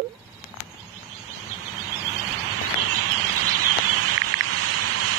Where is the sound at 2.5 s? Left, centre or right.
Right.